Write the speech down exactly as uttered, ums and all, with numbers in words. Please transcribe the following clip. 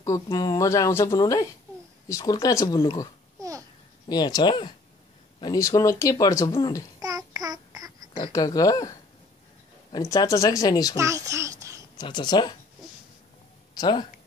मजा आउँछ बुनुलाई? स्कुल कहाँ छ बुनुको? यहाँ छ। अनि स्कुलमा के पढ्छ बुनुले? क क। अनि चाचा छ कि छैन स्कुलमा? चाचा छ? छ।